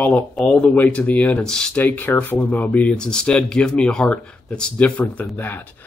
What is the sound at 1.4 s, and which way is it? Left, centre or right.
Speech, centre.